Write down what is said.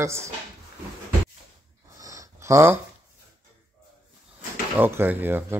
Huh? Okay, yeah. That